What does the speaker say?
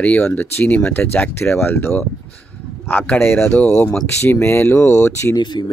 ಒಂದು ಚೀನಿ ಮತ್ತು ಜಾಕ್ ತಿರೆವಾಲ್ದು. ಆ ಕಡೆ ಇರೋದು ಮಕ್ಷಿ ಮೇಲು, ಚೀನಿ ಫಿಮೇಲ್.